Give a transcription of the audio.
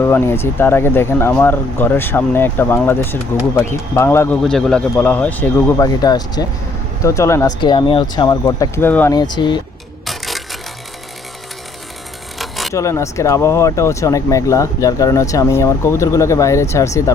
বানিয়েছি। তার আগে দেখেন আমার ঘরের সামনে একটা বাংলাদেশের ঘুঘু পাখি, বাংলা ঘুঘু যেগুলোকে বলা হয়, সেই ঘুঘু পাখিটা আসছে। তো চলেন আজকে আমি হচ্ছে আমার ঘরটা কীভাবে বানিয়েছি। চলেন, আজকের আবহাওয়াটা হচ্ছে অনেক মেঘলা, যার কারণে হচ্ছে আমি আমার কবুতরগুলোকে বাইরে ছাড়ছি।